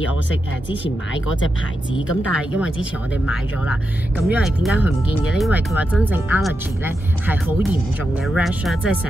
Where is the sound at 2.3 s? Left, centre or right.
Centre.